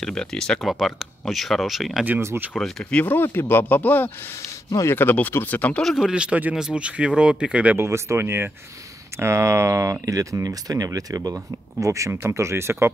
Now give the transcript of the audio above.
Ребят, есть аквапарк, очень хороший, один из лучших вроде как в Европе, бла-бла-бла. Но я когда был в Турции, там тоже говорили, что один из лучших в Европе. Когда я был в Эстонии, или это не в Эстонии, а в Литве было. В общем, там тоже есть аквапарк.